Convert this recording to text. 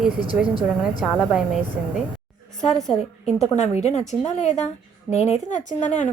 ఈ సిచ్యువేషన్ చూడగానే చాలా భయం వేసింది. సరే సరే, ఇంతకు నా వీడియో నచ్చిందా లేదా? నేనైతే నచ్చిందని.